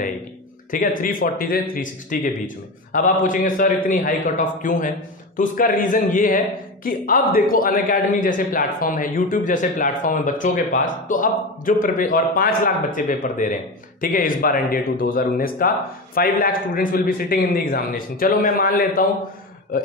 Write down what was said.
रहेगी, ठीक है, 340 से 360 के बीच में। अब आप पूछेंगे सर इतनी high cut off क्यों है, तो उसका रीजन ये है कि अब देखो अनअकैडमी जैसे प्लेटफॉर्म है, यूट्यूब जैसे प्लेटफॉर्म है बच्चों के पास, तो अब जो और 5 लाख बच्चे पेपर दे रहे हैं, ठीक है, इस बार एनडीए 2 2019 का 5 lakh students will be sitting in the examination। चलो मैं मान लेता हूं।